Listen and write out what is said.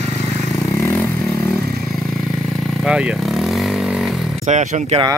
Aí, ó. Sai achando que era